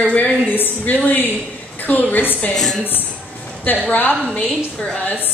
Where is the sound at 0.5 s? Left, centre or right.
Left.